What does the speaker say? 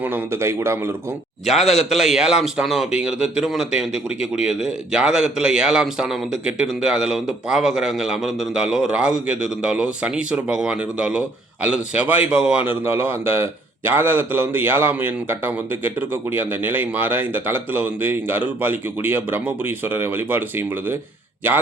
திருமணம் வந்து கைகூடாமல் இருக்கும். ஜாதகத்தில் ஏழாம் ஸ்தானம் அப்படிங்கிறது திருமணத்தை வந்து குறிக்கக்கூடியது. ஜாதகத்தில் ஏழாம் ஸ்தானம் வந்து கெட்டிருந்து அதில் வந்து பாவகிரகங்கள் அமர்ந்திருந்தாலோ, ராகு கேது இருந்தாலோ, சனீஸ்வர பகவான் இருந்தாலோ, அல்லது செவ்வாய் பகவான் இருந்தாலோ, அந்த ஜாதகத்தில் வந்து ஏழாம் எண் கட்டம் வந்து கெட்டிருக்கக்கூடிய அந்த நிலை மாற இந்த தலத்தில் வந்து இங்கே அருள் பாலிக்கக்கூடிய பிரம்மபுரீஸ்வரரை வழிபாடு செய்யும் பொழுது.